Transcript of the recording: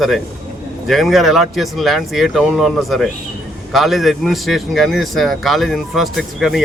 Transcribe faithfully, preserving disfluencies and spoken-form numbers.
సరే, జగన్ గారు అలాట్ చేసిన ల్యాండ్స్ ఏ టౌన్లో ఉన్నా సరే, కాలేజ్ అడ్మినిస్ట్రేషన్ కానీ, కాలేజ్ ఇన్ఫ్రాస్ట్రక్చర్ కానీ.